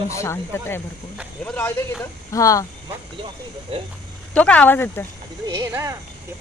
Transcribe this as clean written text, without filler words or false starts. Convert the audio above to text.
शांतता आहे भरपूर. हा, तो काय आवाज येतो?